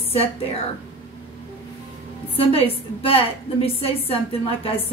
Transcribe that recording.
Sit there. Somebody's, but let me say something, like I said.